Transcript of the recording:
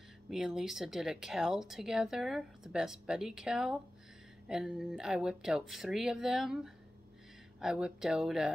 Me and Lisa did a cal together, the Best Buddy cal, and I whipped out 3 of them. I whipped out a